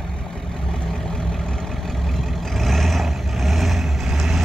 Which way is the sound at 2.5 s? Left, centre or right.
Centre.